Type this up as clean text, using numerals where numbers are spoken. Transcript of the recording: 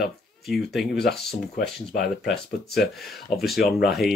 A few things. He was asked some questions by the press, but obviously on Raheem.